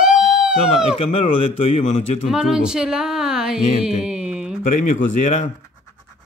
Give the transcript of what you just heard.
No, ma il cammello l'ho detto io, ma non c'è un tubo. Ma non ce l'hai. Niente. Premio cos'era?